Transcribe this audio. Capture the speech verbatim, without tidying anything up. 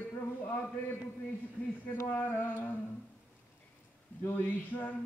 प्रभु और तेरे पुत्र यीशु ख्रीस्त के द्वारा, जो ईश्वर।